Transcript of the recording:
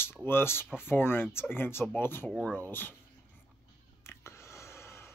Less performance against the Baltimore Orioles.